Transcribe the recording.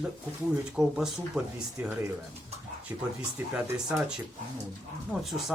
Купують ковбасу по 200 гривень, чи по 250, чи ну цю.